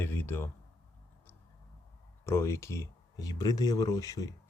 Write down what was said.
Відео, про які гібриди я вирощую.